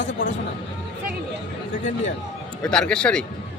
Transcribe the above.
পড়াশোনা? Second year. ওই তারকেশ্বরী।